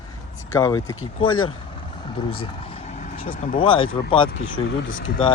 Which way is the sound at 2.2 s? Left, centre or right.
Centre.